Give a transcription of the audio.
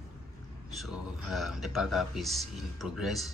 So the backup is in progress.